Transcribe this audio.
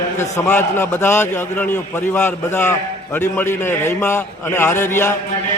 કે સમાજના બધા જ અગ્રણીઓ, પરિવાર બધા હળીમળીને રમ્યા અને હારે રહ્યા.